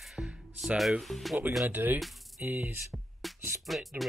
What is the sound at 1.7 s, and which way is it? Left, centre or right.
Speech, right.